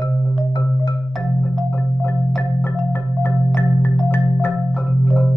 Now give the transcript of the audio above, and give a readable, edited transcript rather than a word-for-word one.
(no speech)